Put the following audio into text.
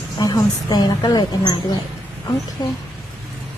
ไปโฮมสเตย์แล้วก็เลยกันมาด้วย โอเค